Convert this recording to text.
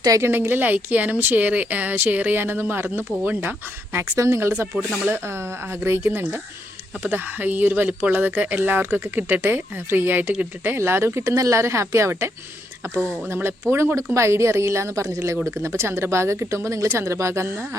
ഇഷ്ടമായിട്ടുണ്ടെങ്കിൽ ലൈക്ക് ചെയ്യാനും ഷെയർ ചെയ്യാനൊന്നും മറന്നു പോകണ്ട. മാക്സിമം നിങ്ങളുടെ സപ്പോർട്ട് നമ്മൾ ആഗ്രഹിക്കുന്നുണ്ട്. അപ്പോൾ ഈ ഒരു വലിപ്പമുള്ളതൊക്കെ എല്ലാവർക്കൊക്കെ കിട്ടട്ടെ, ഫ്രീ ആയിട്ട് കിട്ടട്ടെ. എല്ലാവരും കിട്ടുന്ന എല്ലാവരും ഹാപ്പി ആവട്ടെ. അപ്പോൾ നമ്മളെപ്പോഴും കൊടുക്കുമ്പോൾ ഐഡിയ അറിയില്ല എന്ന് പറഞ്ഞിട്ടല്ലേ കൊടുക്കുന്നത്. അപ്പോൾ ചന്ദ്രഭാഗ കിട്ടുമ്പോൾ നിങ്ങൾ ചന്ദ്രഭാഗ എന്ന്